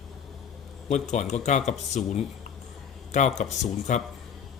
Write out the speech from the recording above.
งวดก่อนก็ 9 กับ 0 9 กับ 0 ครับ